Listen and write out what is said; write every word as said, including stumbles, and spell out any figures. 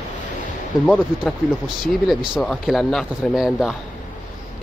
Nel modo più tranquillo possibile, visto anche l'annata tremenda.